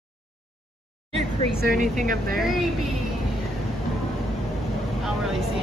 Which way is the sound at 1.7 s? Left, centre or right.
Right.